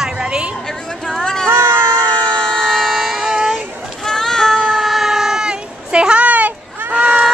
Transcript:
Hi, ready? Everyone do hi. Hi. Say hi. Hi.